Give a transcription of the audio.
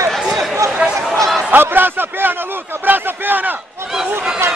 Abraça a perna, Luca! Abraça a perna!